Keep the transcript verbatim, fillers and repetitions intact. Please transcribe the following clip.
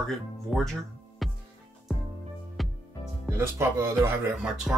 Target Voyager. Yeah, let's pop. Uh, they don't have it at my Target.